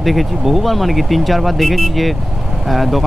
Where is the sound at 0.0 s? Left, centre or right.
Centre.